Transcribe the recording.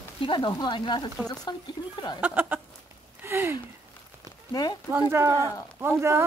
비가 너무 많이 와서 계속 서 있기 힘들어요. 네, 왕자, 왕자.